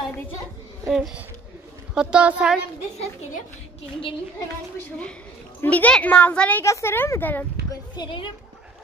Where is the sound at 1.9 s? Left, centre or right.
Centre.